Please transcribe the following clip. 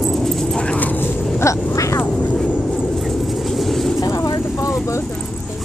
It's kind of hard to follow both of them.